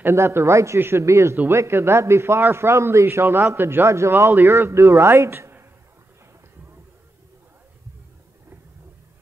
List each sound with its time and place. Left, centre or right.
0.0 s a man's voice: right